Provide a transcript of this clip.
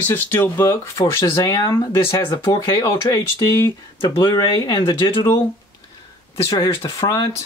Steelbook for Shazam. This has the 4K Ultra HD, the Blu-ray, and the digital. This right here is the front.